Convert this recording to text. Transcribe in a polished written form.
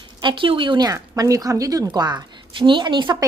Acuvue เนี่ยมันมีความยืดหยุ่นกว่า ทีนี้อันนี้สเป